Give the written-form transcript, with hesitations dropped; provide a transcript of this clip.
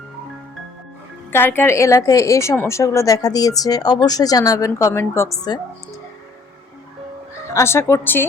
কার কার এলাকায় এই সমস্যাগুলো দেখা দিয়েছে অবশ্যই জানাবেন কমেন্ট বক্সে। আশা করছি।